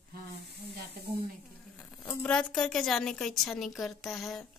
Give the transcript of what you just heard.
हाँ, जाते घूमने के लिए। व्रत करके जाने का इच्छा नहीं करता है।